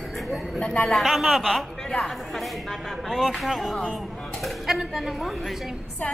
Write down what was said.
Na nalaman. Tama ba? Yeah. Oo siya, oo. Anong tanong mo? Sa